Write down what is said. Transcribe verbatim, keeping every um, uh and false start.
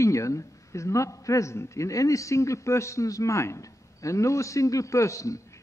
Opinion is not present in any single person's mind, and no single person.